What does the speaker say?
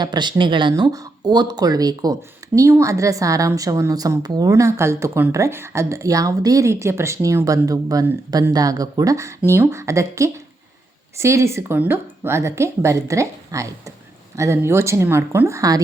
ಪ್ರಶ್ನೆಗಳನ್ನು ಓದ್ಕೊಳ್ಬೇಕು. ನೀವು ಅದರ ಸಾರಾಂಶವನ್ನು ಸಂಪೂರ್ಣ ಕಲಿತುಕೊಂಡ್ರೆ ಅದು ಯಾವುದೇ ರೀತಿಯ ಪ್ರಶ್ನೆಯು ಬಂದಾಗ ಕೂಡ ನೀವು ಅದಕ್ಕೆ ಸೇರಿಸಿಕೊಂಡು ಅದಕ್ಕೆ ಬರೆದರೆ ಆಯಿತು. ಅದನ್ನು ಯೋಚನೆ ಮಾಡಿಕೊಂಡು ಆ.